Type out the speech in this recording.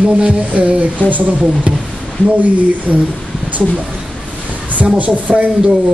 Non è cosa da poco. Noi insomma, stiamo soffrendo.